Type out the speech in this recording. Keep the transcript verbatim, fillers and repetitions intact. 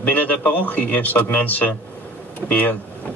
Binnen de parochie is dat mensen weer.